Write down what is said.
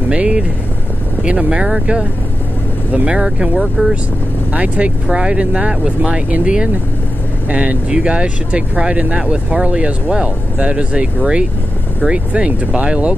Made in America, the American workers. I take pride in that with my Indian, and you guys should take pride in that with Harley as well. That is a great, great thing to buy local.